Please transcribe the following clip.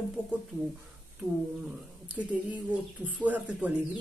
Un poco tu, ¿qué te digo? Tu suerte, tu alegría.